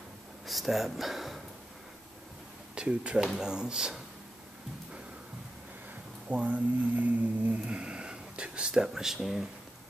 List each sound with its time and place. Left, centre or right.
0.5 s speech: centre
2.7 s speech: centre
6.2 s speech: right; by 9.5 s centre